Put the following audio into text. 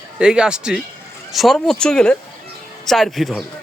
এই গাছটি সর্বোচ্চ গেলে 4 ফিট হবে।